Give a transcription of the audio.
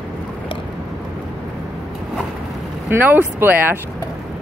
No splash.